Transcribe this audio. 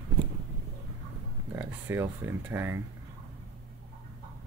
Got a sailfin tang.